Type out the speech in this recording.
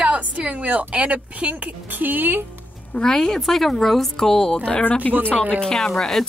Out steering wheel and a pink key. Right? It's like a rose gold. I don't know if you can tell on the camera. It's